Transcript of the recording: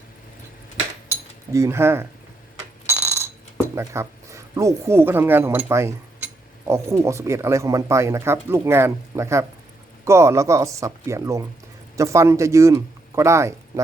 ยืน 5 นะครับ ลูกคู่ก็ทำงานของมันไป ออกคู่ออก 11 อะไรของมันไปนะครับ ลูกงานนะครับ ก็เราก็เอาสับเปลี่ยนลง จะฟันจะยืนก็ได้นะ